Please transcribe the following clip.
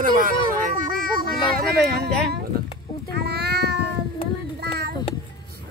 Na ba yun, ande? Wala.